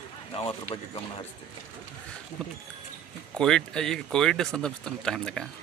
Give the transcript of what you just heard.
ನಾವು ಅದ್ರ ಬಗ್ಗೆ ಗಮನ ಹರಿಸ್ತೀವಿ. ಈಗ ಕೋವಿಡ್ ಸಂದರ್ಭ ಟೈಮ್ದಾಗ.